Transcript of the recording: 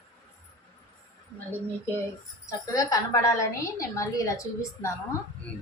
మళ్ళీ మీకు చక్కగా కనబడాలని నేను మళ్ళీ ఇలా చూపిస్తున్నాను.